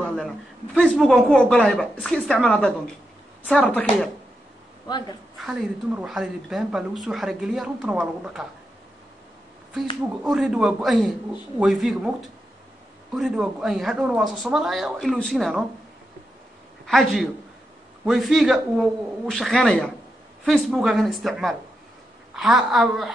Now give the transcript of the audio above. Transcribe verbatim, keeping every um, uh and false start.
Hadlaynaa Facebook waan ku ogolahayba, iska isticmaal haddaad doonto, saa rabta ka yeel. Waa garta. Waxaa la yidhi dumar, waxaa la yidhi been baa lagu soo xarageliyaa, runtana waa lagu dhaqaa. Facebook already waa go-an yahay, wifi-ga mogta already waa go-an yahay, hadhowna waa soo somanaya, waa ilowsiinaa no xaajiyo. Wifi-ga wuu wuu shaqeynayaa, Facebookagana isticmaal.